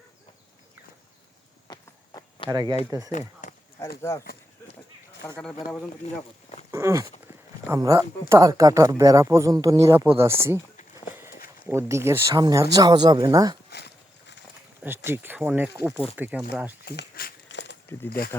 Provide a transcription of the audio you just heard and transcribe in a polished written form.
এর আগে আইতাছে। আরে যাও, তার কাটার বেড়া পর্যন্ত নিরাপদ। আমরা তার কাটার বেড়া পর্যন্ত নিরাপদ আছি, ওদিকের সামনে আর যাওয়া যাবে না। ঠিক অনেক উপর থেকে আমরা আসছি, যদি দেখা।